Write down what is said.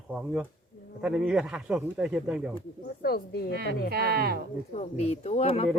ของอยู่แต่ท่านได้มีเวลาลงแต่เฮ็ดอย่างเดียว โชคดีตอนนี้ค่ะ เก้า โชคดีตัวมา โชคดี